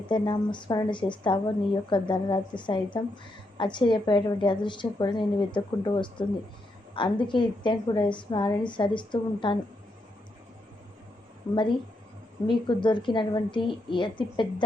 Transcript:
నామస్మరణ చేస్తావో నీ యొక్క ధనరాశి సైతం ఆశ్చర్యపోయేటువంటి అదృష్టం కూడా నేను వెతుక్కుంటూ వస్తుంది. అందుకే నిత్యం కూడా స్మరణి సరిస్తూ ఉంటాను. మరి మీకు దొరికినటువంటి ఈ అతిపెద్ద.